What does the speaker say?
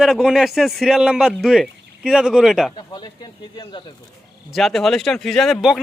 যারা গরু নিয়ে আসছেন সিরিয়াল নাম্বার 2, কি জাত গরু এটা? এটা হলস্টেইন ফ্রিজিয়ান জাতের গরু। যাতে হলস্টাইন ফ্রিজিয়ানের।